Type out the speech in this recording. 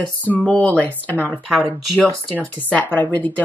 The smallest amount of powder, just enough to set, but I really don't